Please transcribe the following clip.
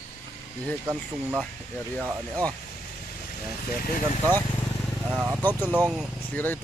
Hi hi kan tlungna area a ni a. Fe pei kan ta. A tawp chen lo thlir ei